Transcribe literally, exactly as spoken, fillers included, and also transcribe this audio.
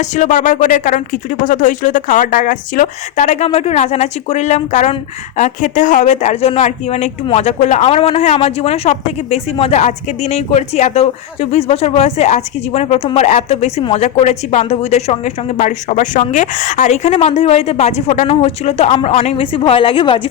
আসছিলো বারবার করে, কারণ খিচুড়ি প্রসাদ হয়েছিল তো খাওয়ার ডাক আসছিলো। তার আগে আমরা একটু নাচানাচি করলাম, কারণ খেতে হবে তার জন্য আর কি, মানে একটু মজা করলাম। আমার মনে হয় আমার জীবনে সব থেকে বেশি মজা আজকের দিনেই করেছি। এত চব্বিশ বছর বয়সে আজকে জীবনে প্রথমবার এত বেশি মজা করেছি বান্ধবীদের সঙ্গে সঙ্গে বাড়ির সবার সঙ্গে। আর এখানে বান্ধবীর বাড়িতে বাজি ফোটানো হচ্ছিলো, তো আমার অনেক বেশি ভয় লাগে বাজি।